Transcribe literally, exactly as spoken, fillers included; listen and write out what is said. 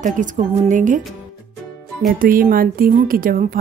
तक इसको भूनेंगे। मैं तो ये मानती हूँ कि जब हम।